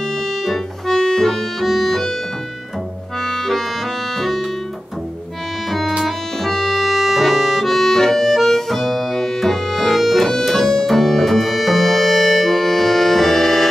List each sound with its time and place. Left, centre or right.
0.5 s organ: centre
3.3 s music: centre
5.7 s music: centre